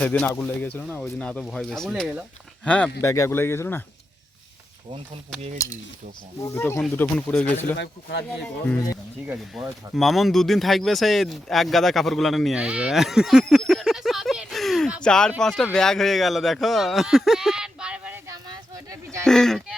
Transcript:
সেদিন আগুন লেগে গেছিলো না, ওই জন্য এত ভয় বেশি। আগুন লেগে গেল। হ্যাঁ, ব্যাগে আগুন লেগে গেছিলো না। ফোন ফোন পুড়িয়ে গেছি, দুটো ফোন। দুটো ফোন পুড়ে গিয়েছিল। খুব খারাপ জিনিস, গরম হয়ে যায়। ঠিক আছে, বড় থাক। মামন দুদিন থাকবে, সে এক গাদা কাপড়গুলো নিয়ে আসবে। 4-5টা ব্যাগ হয়ে গেল দেখো। বারে বারে জামা সোয়েটার ভিজায়।